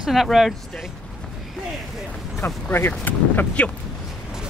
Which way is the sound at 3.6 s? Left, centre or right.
Left.